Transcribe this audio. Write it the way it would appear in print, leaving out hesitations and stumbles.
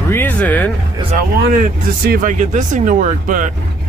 Reason is I wanted to see if I get this thing to work, but